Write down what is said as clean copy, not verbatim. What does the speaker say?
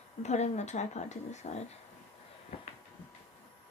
I'm putting the tripod to the side.